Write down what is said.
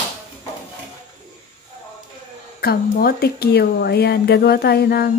Kamote Q. Ayan, gagawa tayo ng